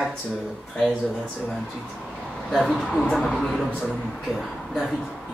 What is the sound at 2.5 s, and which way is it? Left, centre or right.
Speech, centre.